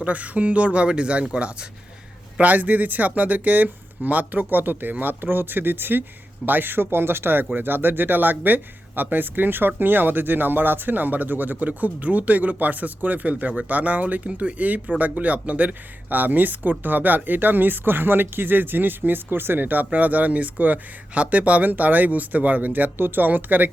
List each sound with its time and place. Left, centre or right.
0.0 s a man's voice: right